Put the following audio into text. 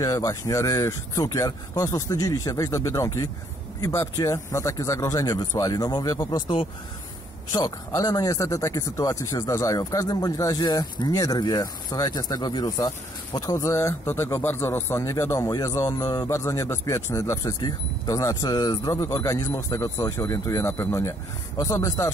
Właśnie ryż, cukier. Po prostu wstydzili się wejść do Biedronki i babcie na takie zagrożenie wysłali. No mówię, po prostu szok. Ale no niestety takie sytuacje się zdarzają. W każdym bądź razie nie drwię, słuchajcie, z tego wirusa. Podchodzę do tego bardzo rozsądnie. Wiadomo, jest on bardzo niebezpieczny dla wszystkich. To znaczy zdrowych organizmów, z tego co się orientuję, na pewno nie. Osoby starsze.